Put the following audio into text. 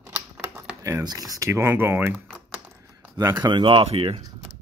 And just keep on going. It's not coming off here.